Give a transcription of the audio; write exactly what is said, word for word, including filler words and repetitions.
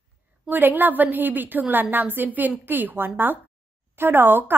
Người đánh La Vân Hy bị thương là nam diễn viên Kỷ Hoán Bắc. Theo đó, cả